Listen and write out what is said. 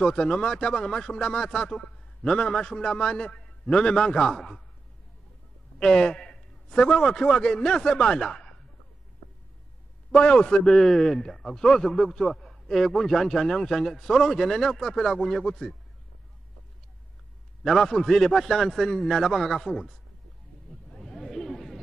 Noma athi aba ngama-30 noma ngama-40 noma mangaki. Sekwakwakhiwa ke nesebala bayawusebenza, akusoze kube kuthiwa kunjani njani kanjani. Solo nje niyaqaphela kunye ukuthi labafundzile bahlanganise nalabangakafundi.